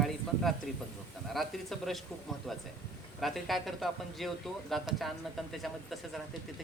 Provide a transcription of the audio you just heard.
सकाळी पण, रात्री पण झोपताना. रात्रीचं ब्रश खूप महत्त्वाचं आहे. रात्री काय करतो आपण? जेवतो, दाताच्या अन्नकण त्याच्यामध्ये तसंच राहते, तिथे.